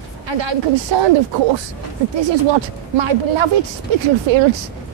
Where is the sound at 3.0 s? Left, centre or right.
Right.